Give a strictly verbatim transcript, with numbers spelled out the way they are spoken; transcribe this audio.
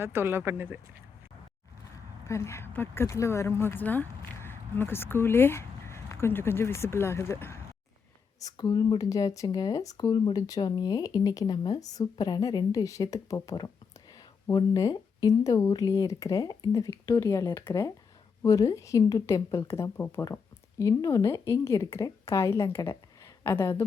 தொல்லை பண்ணுது பாருங்க. பக்கத்தில் வரும்போது தான் நமக்கு ஸ்கூலே கொஞ்சம் கொஞ்சம் விசிபிள் ஆகுது. ஸ்கூல் முடிஞ்சாச்சுங்க. ஸ்கூல் முடிஞ்சோடனே இன்றைக்கி நம்ம சூப்பரான ரெண்டு விஷயத்துக்கு போக போகிறோம். ஒன்று, இந்த ஊர்லேயே இருக்கிற இந்த விக்டோரியாவில் இருக்கிற ஒரு ஹிந்து டெம்பிளுக்கு தான் போக போகிறோம். இன்னொன்று, இங்கே இருக்கிற காயிலாங்கடை, அதாவது.